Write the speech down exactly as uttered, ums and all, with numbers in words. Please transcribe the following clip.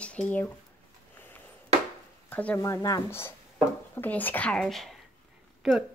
To you. Because they're my mum's. Look at this card. Good.